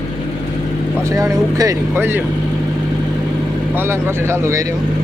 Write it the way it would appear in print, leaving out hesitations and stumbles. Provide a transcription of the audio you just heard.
પછી આને ઉખેરી ખોલ્યું, ખોલે પછી ચાલુ કર્યું.